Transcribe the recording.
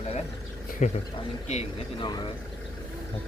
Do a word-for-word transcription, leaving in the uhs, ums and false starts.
อะไรนะ เรายังเก่งเลยพี่น้องเอ้ย.